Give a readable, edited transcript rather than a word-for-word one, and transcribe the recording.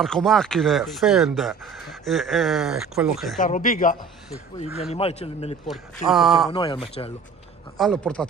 Marco Macchine, Fendt e quello che... Carro Biga, gli animali ce li portiamo noi al macello. Ah, lo portate.